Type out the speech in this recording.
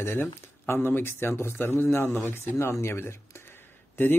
Edelim. Anlamak isteyen dostlarımız ne anlamak istediğini anlayabilir. Dediğim